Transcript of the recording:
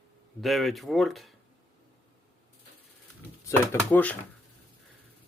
9 вольт. Цей також.